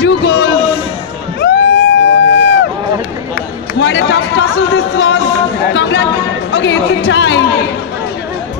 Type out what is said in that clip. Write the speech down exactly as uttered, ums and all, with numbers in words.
Two goals. What a tough tussle this was. Congrats. Okay, it's a tie.